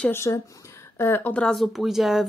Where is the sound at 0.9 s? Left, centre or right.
Left.